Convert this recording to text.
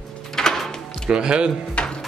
Go ahead.